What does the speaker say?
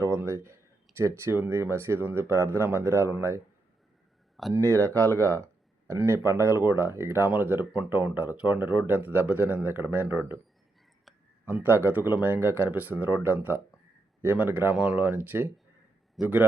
ఉంది, చర్చి ఉంది, మసీదు ఉంది, ప్రార్థనా మందిరాలు ఉన్నాయి. అన్ని రకాలుగా అన్ని పండగలు కూడా ఈ గ్రామంలో జరుపుకుంటూ ఉంటారు. చూడండి రోడ్డు ఎంత దెబ్బతినింది ఇక్కడ, మెయిన్ రోడ్డు అంతా గతుకులమయంగా కనిపిస్తుంది రోడ్డు అంతా. ఏమని గ్రామంలో నుంచి దుగ్గిరాల.